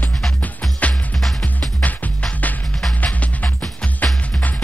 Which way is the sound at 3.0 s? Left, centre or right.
Left.